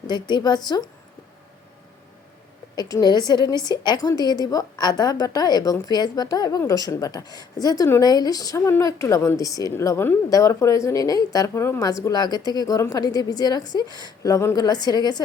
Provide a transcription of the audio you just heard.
দেখতেই পাচ্ছ, একটু নেড়ে ছেড়ে নিচ্ছি। এখন দিয়ে দিব আদা বাটা এবং পেঁয়াজ বাটা এবং রসুন বাটা। যেহেতু নোনা ইলিশ সামান্য একটু লবণ দিচ্ছি, লবণ দেওয়ার প্রয়োজনই নেই। তারপরেও মাছগুলো আগে থেকে গরম পানি দিয়ে ভিজিয়ে রাখছি, লবণগুলো ছেড়ে গেছে।